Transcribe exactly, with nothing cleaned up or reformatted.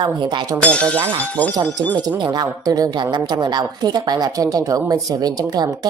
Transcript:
Hiện tại trong game có giá là bốn trăm chín mươi chín nghìn đồng, tương đương rằng năm trăm nghìn đồng. Khi các bạn nạp trên trang chủ minh spin chấm com, các